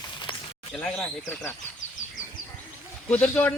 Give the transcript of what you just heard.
ఇలాగరా, ఇక్కడికి రా. కుదురు చూడండి.